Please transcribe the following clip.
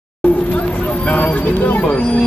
Na.